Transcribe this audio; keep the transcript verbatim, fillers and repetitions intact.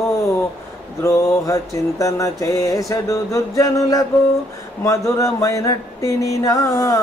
ద్రోహ చింతన చేసెడు దుర్జనులకు మధురమైనట్టిని నా.